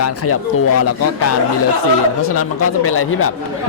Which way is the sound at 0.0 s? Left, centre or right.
Left.